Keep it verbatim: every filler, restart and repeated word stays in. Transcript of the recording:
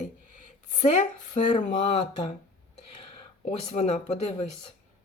Це фермата. Ось вона, подивись.